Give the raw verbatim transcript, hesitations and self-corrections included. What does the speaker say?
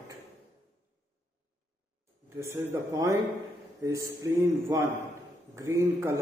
This is the point, is spleen one, green color.